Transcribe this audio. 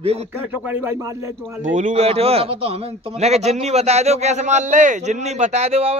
कैसे करी भाई मार ले तुम्हारे। बोलू बैठे हो। तो हमें तुम नहीं जिन्नी बता दो कैसे मार ले, जिन्नी बता दो बाबा।